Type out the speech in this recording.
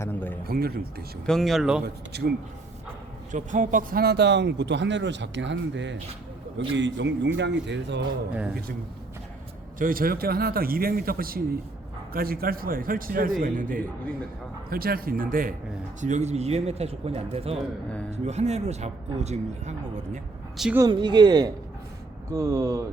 가는 거예요? 병렬을 묶게 지금. 병렬로? 그러니까 지금 저 파워박스 하나당 보통 한 회로 잡긴 하는데 여기 용량이 돼서 이게 지금 저희 전력제 하나당 200m까지 깔 수가 설치를 할 수가 있는데 200m. 설치할 수 있는데 지금 여기 지금 200m 조건이 안 돼서 지금 한 회로 잡고 지금 한 거거든요. 지금 이게 그.